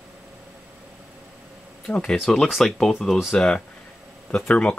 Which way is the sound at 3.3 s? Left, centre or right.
Centre.